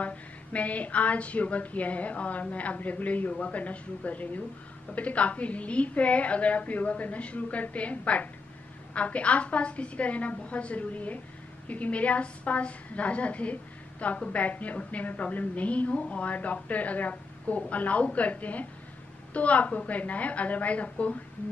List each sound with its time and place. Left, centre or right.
0.0 s a woman's voice: left